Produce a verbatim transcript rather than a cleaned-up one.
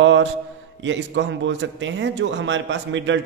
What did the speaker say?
और ये इसको हम बोल सकते हैं जो हमारे पास मिडल।